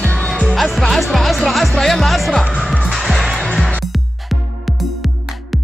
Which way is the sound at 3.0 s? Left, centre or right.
Centre.